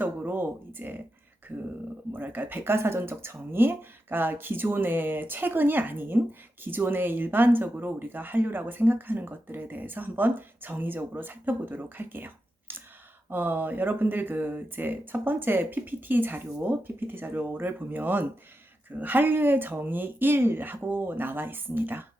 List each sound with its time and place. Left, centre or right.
0.3 s speech: right
2.1 s speech: right